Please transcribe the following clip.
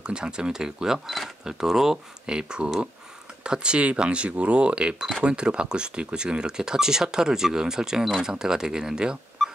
큰 장점이 되겠고요. 별도로 AF 터치 방식으로 AF 포인트를 바꿀 수도 있고, 지금 이렇게 터치 셔터를 지금 설정해 놓은 상태가 되겠는데요.